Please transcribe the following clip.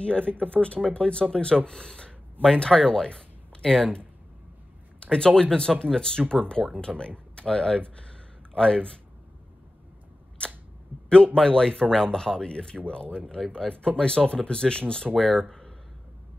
I think the first time I played something. So my entire life. And it's always been something that's super important to me. I've built my life around the hobby, if you will. And I've put myself into positions to where